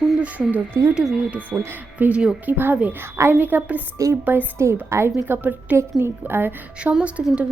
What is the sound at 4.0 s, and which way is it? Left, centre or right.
Speech, right.